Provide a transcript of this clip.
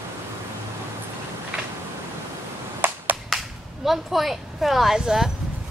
1 point for Eliza.